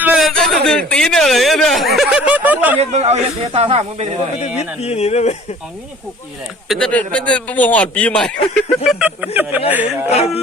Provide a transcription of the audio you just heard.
จะถึงตีเนี่ยเลยเนี่ย เอาเฮ็ดเบิ่งเอาเฮ็ดท่าทางมันเป็น มันจะวิทย์ปีนี้เลย เอาอยู่ในคุกอีเลย เป็นจะบ่ฮอดปีใหม่ เป็น